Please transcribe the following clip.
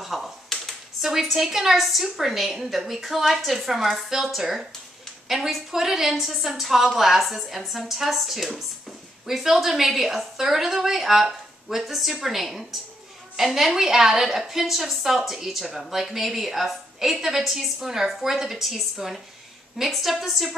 Alcohol. So we've taken our supernatant that we collected from our filter and we've put it into some tall glasses and some test tubes. We filled them maybe a third of the way up with the supernatant, and then we added a pinch of salt to each of them, like maybe a eighth of a teaspoon or a fourth of a teaspoon, mixed up the